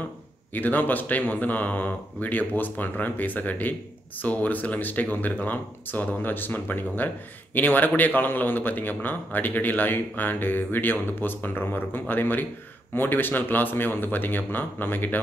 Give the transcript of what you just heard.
இதுதான் first time வந்து நான் வீடியோ போஸ்ட் பண்ணுறேன் பேசக்காட்டி. ஸோ ஒரு சில மிஸ்டேக் வந்துருக்கலாம். ஸோ அதை வந்து அட்ஜஸ்ட்மெண்ட் பண்ணிக்கோங்க. இனி வரக்கூடிய காலங்களில் வந்து பார்த்திங்க அப்படின்னா அடிக்கடி live and video வந்து போஸ்ட் பண்ணுற மாதிரி இருக்கும். அதே மாதிரி மோட்டிவேஷனல் கிளாஸுமே வந்து பார்த்திங்க அப்படின்னா நம்மக்கிட்ட.